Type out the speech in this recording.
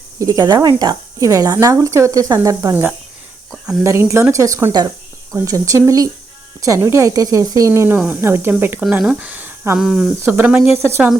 ఇది కదా వంట. ఈవేళ నాగుల చవితి సందర్భంగా అందరింట్లోనూ చేసుకుంటారు. కొంచెం చిమ్మిలి చనుడి అయితే చేసి నేను నైవేద్యం పెట్టుకున్నాను. సుబ్రహ్మణ్యేశ్వర స్వామి.